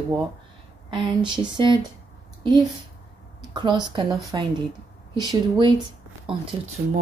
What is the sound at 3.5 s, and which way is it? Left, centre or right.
Speech, centre.